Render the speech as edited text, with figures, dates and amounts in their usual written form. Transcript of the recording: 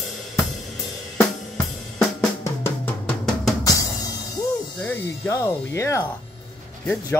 Woo, there you go. Yeah. Good job.